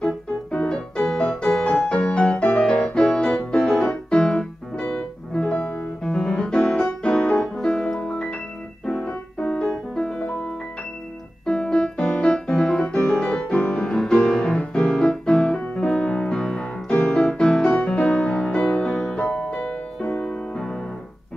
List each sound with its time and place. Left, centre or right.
0.0 s music: centre
3.5 s keyboard: centre
4.1 s music: left
5.6 s music: left
6.0 s music: centre
7.0 s piano: centre
10.2 s music: left
11.4 s keyboard: centre
12.4 s piano: centre
13.2 s music: centre